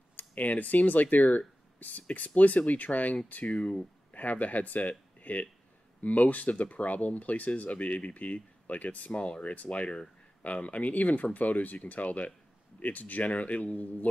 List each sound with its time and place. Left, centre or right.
0.1 s speech: left
3.5 s speech: left
4.1 s speech: left